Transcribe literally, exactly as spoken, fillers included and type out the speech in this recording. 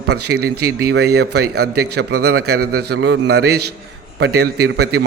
పరిశీలించి డివైఎఫ్ఐ అధ్యక్ష ప్రధాన కార్యదర్శులు నరేష్ పటేల్, తిరుపతి.